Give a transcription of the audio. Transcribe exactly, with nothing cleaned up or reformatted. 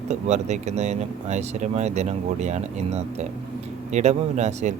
വർദ്ധിക്കുന്നതിനും ഐശ്വര്യമായ ദിനം കൂടിയാണ് ഇന്നത്തെ. ഇടവം രാശിയിൽ.